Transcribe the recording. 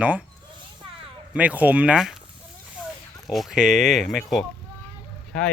เนาะ ไม่คมนะ โอเค ไม่คม ใช่